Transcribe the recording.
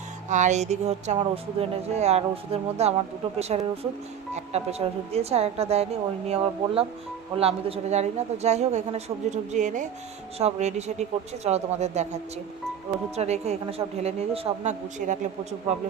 আর এদিকে হচ্ছে আমার ওষুধ এনেছে, আর ওষুধের মধ্যে আমার দুটো প্রেশারের ওষুধ, একটা প্রেশার ওষুধ দিয়েছে আর একটা দেয়নি। ওই নিয়ে আবার বললাম আমি তো সেটা জানি না। তো যাই হোক, এখানে সবজি টবজি এনে সব রেডি সেডি করছি, চলো তোমাদের দেখাচ্ছি। ওষুধটা রেখে এখানে সব ঢেলে নিয়েছি, সব না গুছিয়ে রাখলে প্রচুর প্রবলেম।